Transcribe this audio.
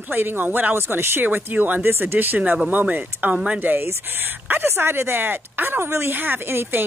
Contemplating on what I was going to share with you on this edition of A Moment on Mondays, I decided that I don't really have anything.